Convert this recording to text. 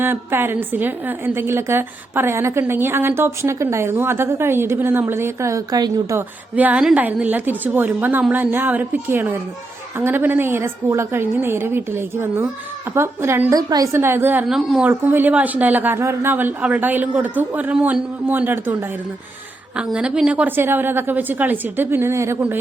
പാരൻസിന് എന്തെങ്കിലുമൊക്കെ പറയാനൊക്കെ ഉണ്ടെങ്കിൽ അങ്ങനത്തെ ഓപ്ഷനൊക്കെ ഉണ്ടായിരുന്നു. അതൊക്കെ കഴിഞ്ഞിട്ട് പിന്നെ നമ്മളിത് കഴിഞ്ഞു കേട്ടോ. വ്യാൻ ഉണ്ടായിരുന്നില്ല. തിരിച്ചു പോരുമ്പോൾ നമ്മൾ തന്നെ അവരെ പിക്ക് ചെയ്യണമായിരുന്നു. അങ്ങനെ പിന്നെ നേരെ സ്കൂളൊക്കെ കഴിഞ്ഞ് നേരെ വീട്ടിലേക്ക് വന്നു. അപ്പം 2 പ്രൈസ് ഉണ്ടായത് കാരണം മോൾക്കും വലിയ വാശി ഉണ്ടായില്ല. കാരണം ഒരെണ്ണം അവളുടെ കയ്യിലും കൊടുത്തു, ഒരെണ്ണം മോന്റെ അടുത്തും ഉണ്ടായിരുന്നു. അങ്ങനെ പിന്നെ കുറച്ച് നേരം അവരതൊക്കെ വെച്ച് കളിച്ചിട്ട് പിന്നെ നേരെ കൊണ്ടുപോയി.